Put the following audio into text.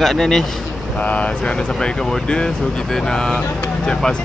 Kat mana ni? Sekarang dah sampai ke border, so kita nak check.